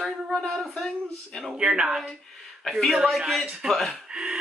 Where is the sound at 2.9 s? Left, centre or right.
Centre.